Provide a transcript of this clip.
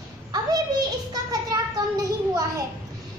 अभी भी इसका खतरा कम नहीं हुआ है।